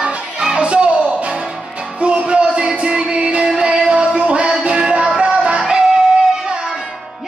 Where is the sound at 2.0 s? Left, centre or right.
Right.